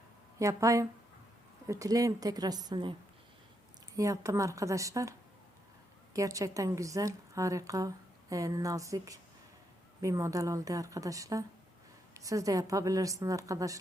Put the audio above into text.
Yapayım. Ütüleyeyim, tekrar sizinle. Yaptım arkadaşlar. Gerçekten güzel, harika, nazik bir model oldu arkadaşlar. Siz de yapabilirsiniz arkadaşlar.